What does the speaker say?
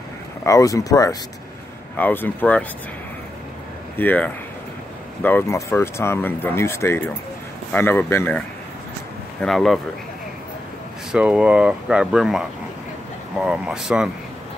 I was impressed. I was impressed. Yeah, that was my first time in the new stadium. I never been there, and I love it. So, gotta bring my son.